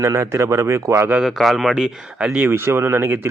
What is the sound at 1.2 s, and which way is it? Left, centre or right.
Speech, centre.